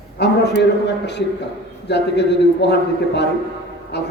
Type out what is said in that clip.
আমরা সেই রকম একটা শিক্ষা জাতিকে যদি উপহার দিতে পারি।